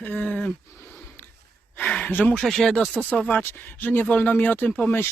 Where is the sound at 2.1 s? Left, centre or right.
Left.